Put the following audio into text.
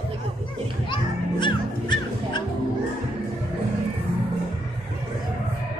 Look at the kitty cat. Kitty cat.